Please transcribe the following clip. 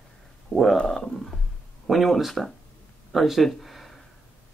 Well, when you want to start? Oh, you said.